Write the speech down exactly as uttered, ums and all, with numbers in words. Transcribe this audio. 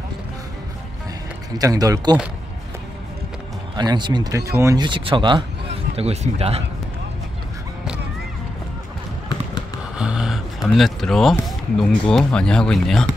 네, 굉장히 넓고 어, 안양 시민들의 좋은 휴식처가 되고 있습니다. 아, 밤늦도록 농구 많이 하고 있네요.